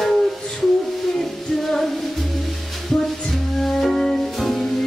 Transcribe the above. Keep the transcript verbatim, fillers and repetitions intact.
To be done, but time.